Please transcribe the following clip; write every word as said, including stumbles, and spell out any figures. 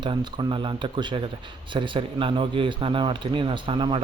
ಅನ್ಸ್ಕೊಂಡನಲ್ಲ ಅಂತ ಖುಷಿಯಾಗುತ್ತೆ. ಸರಿ ಸರಿ, ನಾನು ಹೋಗಿ ಸ್ನಾನ ಮಾಡ್ತೀನಿ. ನಾನು ಸ್ನಾನ ಮಾಡಿ.